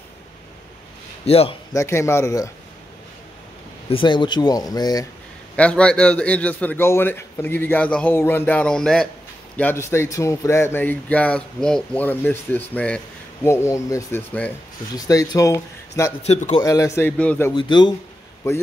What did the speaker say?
Yeah, that came out of there. This ain't what you want, man. That's right there, the engine that's finna go in it. Finna give you guys a whole rundown on that. Y'all just stay tuned for that, man. You guys won't want to miss this, man. Won't want to miss this, man. So just stay tuned. It's not the typical LSA builds that we do. But